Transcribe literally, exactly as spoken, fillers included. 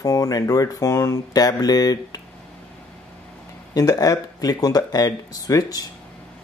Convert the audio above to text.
Phone, Android phone, tablet. In the app, click on the add switch.